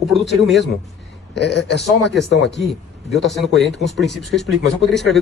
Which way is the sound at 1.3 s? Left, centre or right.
Left.